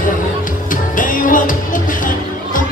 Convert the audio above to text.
ในวันนั้นหัน